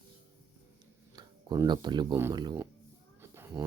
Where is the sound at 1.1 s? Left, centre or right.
Centre.